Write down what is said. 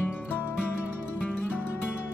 (no speech)